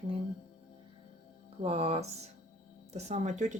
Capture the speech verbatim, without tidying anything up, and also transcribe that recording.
Клас. Та сама тьотя.